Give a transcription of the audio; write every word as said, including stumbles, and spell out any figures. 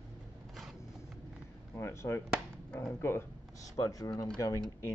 Right, so I've got a spudger and I'm going in.